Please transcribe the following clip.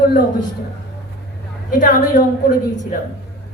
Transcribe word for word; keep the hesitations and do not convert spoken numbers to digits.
করলো অফিসটা, এটা আমি রং করে দিয়েছিলাম।